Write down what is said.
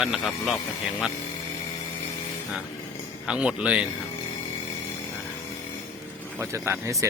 นะครับ รอบกำแพงวัด ทั้งหมดเลยนะครับ ก็จะตัดให้เสร็จ